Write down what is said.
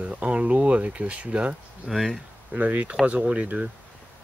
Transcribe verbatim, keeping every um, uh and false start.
En lot avec celui-là. Ouais. On avait eu trois euros les deux.